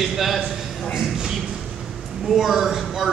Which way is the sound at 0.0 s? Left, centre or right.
Centre.